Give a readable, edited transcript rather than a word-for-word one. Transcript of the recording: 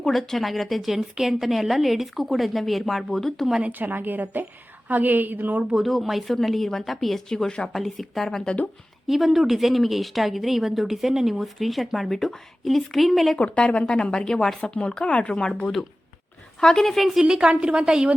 ಕೂಡ ಚೆನ್ನಾಗಿರುತ್ತೆ. ಜೆಂಟ್ಸ್ಗೆ ಅಂತಲೇ ಅಲ್ಲ, ಲೇಡೀಸ್ಗೂ ಕೂಡ ಇದನ್ನ ವೇರ್ ಮಾಡ್ಬೋದು. ತುಂಬಾ ಚೆನ್ನಾಗೇ ಇರುತ್ತೆ. ಹಾಗೆ ಇದು ನೋಡ್ಬೋದು, ಮೈಸೂರಿನಲ್ಲಿ ಇರುವಂಥ PSG gold ಶಾಪಲ್ಲಿ ಸಿಗ್ತಾ ಇರುವಂಥದ್ದು. ಈ ಒಂದು ಡಿಸೈನ್ ನಿಮಗೆ ಇಷ್ಟ ಆಗಿದ್ರೆ ಈ ಒಂದು ಡಿಸೈನ್ನ ನೀವು ಸ್ಕ್ರೀನ್ಶಾಟ್ ಮಾಡಿಬಿಟ್ಟು ಇಲ್ಲಿ ಸ್ಕ್ರೀನ್ ಮೇಲೆ ಕೊಡ್ತಾ ಇರುವಂಥ ನಂಬರ್ಗೆ ವಾಟ್ಸಪ್ ಮೂಲಕ ಆರ್ಡ್ರ್ ಮಾಡ್ಬೋದು. ಹಾಗೆಯೇ ಫ್ರೆಂಡ್ಸ್, ಇಲ್ಲಿ ಕಾಣ್ತಿರುವಂಥ ಈ ಒಂದು